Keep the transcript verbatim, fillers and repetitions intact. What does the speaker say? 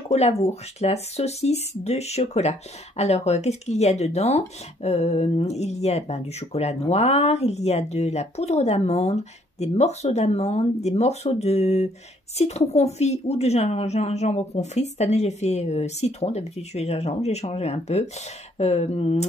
Chocolat-Wurst, la saucisse de chocolat. Alors, euh, qu'est-ce qu'il y a dedans? euh, Il y a ben, du chocolat noir, il y a de la poudre d'amande, des morceaux d'amande, des morceaux de citron confit ou de gingembre confit. Cette année, j'ai fait euh, citron. D'habitude, je fais gingembre, j'ai changé un peu. Euh,